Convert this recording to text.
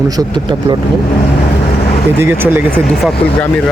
69টা plot হয়। এদিকে চলে গেছে দুফাকুল গ্রামের।